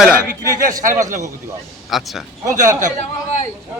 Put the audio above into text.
বিক্রি হয়েছে 5.5 লাখ করে দিবা। আচ্ছা। 50,000 টাকা।